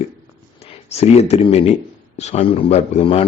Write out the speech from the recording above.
சிறிய திருமேனி சுவாமி ரொம்ப அற்புதமான.